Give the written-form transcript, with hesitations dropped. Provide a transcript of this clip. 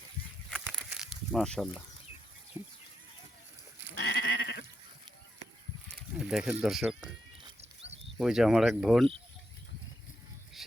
মাশাআল্লাহ। দেখেন দর্শক, ওই যে আমার এক বোন।